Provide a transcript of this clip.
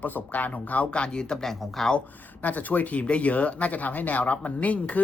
ประสบการณ์ของเขาการยืนตำแหน่งของเขา น่าจะช่วยทีมได้เยอะ น่าจะทำให้แนวรับมันนิ่งขึ้น